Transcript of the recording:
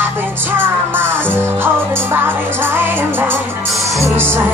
I've been trying my holding Bobby's hanging back. He sang.